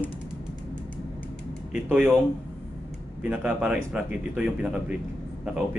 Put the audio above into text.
Ito yung pinaka parang sprocket, ito yung pinaka brake. Naka-open.